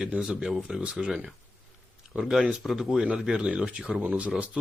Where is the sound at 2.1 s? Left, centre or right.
Centre.